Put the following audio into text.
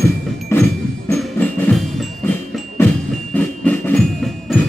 (no speech)